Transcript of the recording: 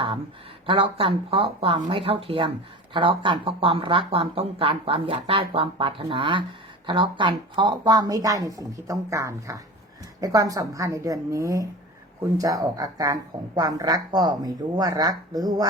3ทะเลาะกันเพราะความไม่เท่าเทียม ทะเลาะกันเพราะความรักความต้องการความอยากได้ความปรารถนา ทะเลาะกันเพราะว่าไม่ได้ในสิ่งที่ต้องการค่ะ ในความสัมพันธ์ในเดือนนี้ คุณจะออกอาการของความรักก็ไม่รู้ว่ารักหรือว่า